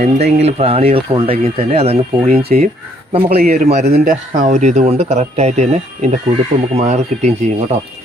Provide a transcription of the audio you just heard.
എന്തെങ്കിലും പ്രാണികൾക്കുണ്ടെങ്കിൽ തന്നെ അതങ്ങ് പോവുകയും ചെയ്യും. നമ്മൾ ഈ ഒരു മരുന്നിന്റെ ആ ഒരു ഇതുകൊണ്ട് കറക്റ്റായിട്ട് തന്നെ ഇതിന്റെ കുടുപ്പ് നമുക്ക് മാറി കിട്ടുകയും ചെയ്യും കേട്ടോ.